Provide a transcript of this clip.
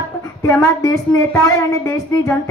તેમાં દેશ નેતાઓ અને દેશની જનતા.